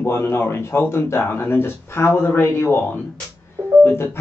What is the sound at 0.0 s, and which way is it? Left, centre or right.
A man's voice, left.